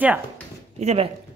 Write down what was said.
Vite bè.